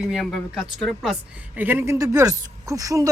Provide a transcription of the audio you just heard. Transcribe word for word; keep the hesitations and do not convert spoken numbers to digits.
Premium ভাবে কাজ করে। প্লাস এখানে কিন্তু ভিউয়ার্স খুব সুন্দর।